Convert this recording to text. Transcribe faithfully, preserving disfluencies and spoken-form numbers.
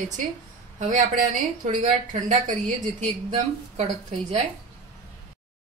છે. હવે આપણે આને થોડીવાર ઠંડા કરીએ, જેથી એકદમ કડક થઈ જાય.